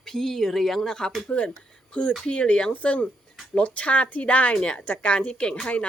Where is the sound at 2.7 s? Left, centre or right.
Left.